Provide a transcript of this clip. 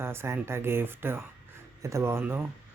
Santa gift ఎంత బాగుందో.